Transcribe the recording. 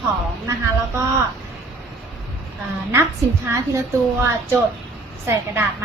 ของนะคะ แล้วก็ นับสินค้าทีละตัวจดใส่กระดาษ